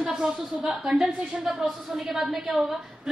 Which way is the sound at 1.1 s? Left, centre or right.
Centre.